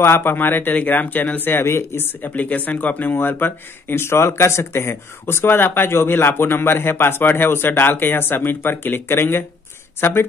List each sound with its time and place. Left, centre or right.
0.0 s speech: left
2.2 s speech: left